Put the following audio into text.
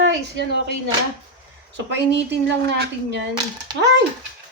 Guys, yan, okay na. So, painitin lang natin yan. Ay!